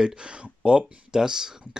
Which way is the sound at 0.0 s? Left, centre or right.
Right.